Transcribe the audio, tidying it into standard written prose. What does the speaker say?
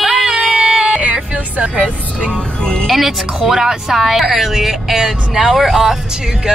The air feels so crisp and clean. And it's cold outside. Early, and now we're off to go.